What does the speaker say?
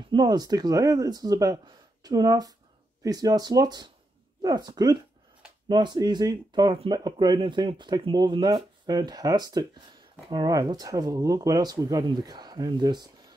Not as thick as I am. This is about 2.5 PCI slots. That's good. Nice, easy. Don't have to upgrade anything. Take more than that. Fantastic. All right, let's have a look what else we got in this.